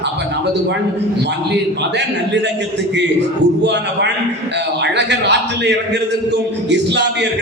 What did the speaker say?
அப்ப நமது மண் மத நல்லிணக்கத்துக்கு உருவான மண். அழகர் ஆற்றில் இறங்குறதற்கும் இஸ்லாமியர்கள்.